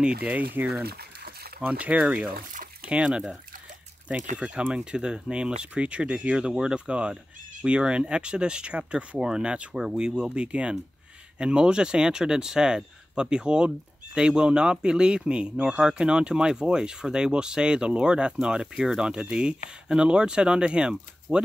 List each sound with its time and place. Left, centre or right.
0.0 s speech: right
1.7 s speech: right
4.1 s speech: right